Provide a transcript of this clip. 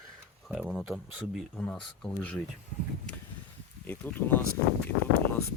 Хай воно там собі у нас лежить. І тут у нас.